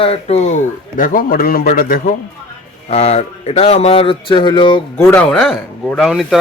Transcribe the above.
একটু দেখো, মডেল নাম্বারটা দেখো। আর এটা আমার হচ্ছে হলো গোডাউন, হ্যাঁ, গোডাউনই।